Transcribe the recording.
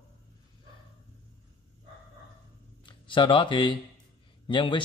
Sau đó thì nhân với.